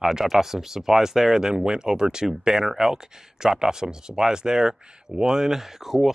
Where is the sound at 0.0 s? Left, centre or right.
Centre.